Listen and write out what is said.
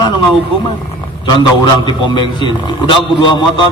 Nu ngahukuman. Contoh urang di pom bensin, udah aku dua motor.